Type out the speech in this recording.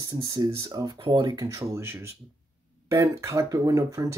Instances of quality control issues. Bent cockpit window printing.